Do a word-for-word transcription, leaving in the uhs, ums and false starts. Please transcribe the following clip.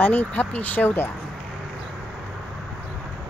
Bunny Puppy Showdown.